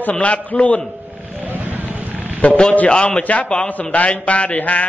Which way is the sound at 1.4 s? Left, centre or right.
Right.